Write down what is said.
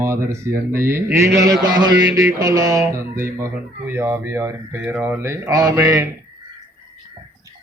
மாதரசி அன்னையே, எங்களுக்காக வேண்டிக் கொள்ளும். தந்தை, மகன், தூய ஆவியாரின் பெயராலே. ஆமென்.